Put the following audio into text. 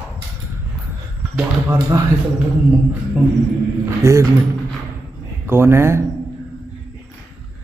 बार बार ना ऐसा लग रहा है। एक मिनट, कौन है?